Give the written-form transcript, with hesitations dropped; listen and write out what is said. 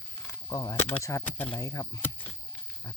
กล้องอาจบ่ชัดปานใดครับ อาจ